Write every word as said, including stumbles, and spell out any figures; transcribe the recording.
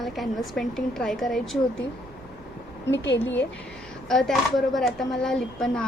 मला canvas painting try करायची होती, मी केली आहे. त्याचबरोबर आता मला लिप्पन.